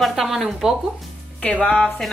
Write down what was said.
Partámonos un poco, que va a cenar.